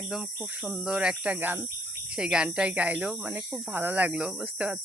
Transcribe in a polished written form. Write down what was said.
একদম খুব সুন্দর একটা গান, সেই গানটাই গাইলো, মানে খুব ভালো লাগলো, বুঝতে পারছো।